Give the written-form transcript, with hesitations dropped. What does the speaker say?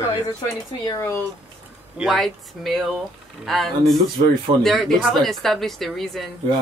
He's a 22-year-old white male, and it looks very funny. They haven't established the reason.